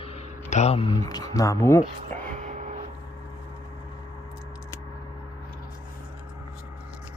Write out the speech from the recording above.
다음 나무.